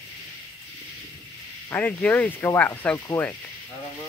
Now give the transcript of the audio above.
Why did Jerry's go out so quick? I don't know.